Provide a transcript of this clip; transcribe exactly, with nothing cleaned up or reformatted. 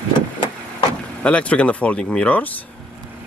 Electric and folding mirrors.